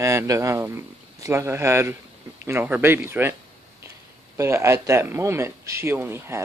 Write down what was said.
And Flaca had, you know, her babies, right? But at that moment, she only had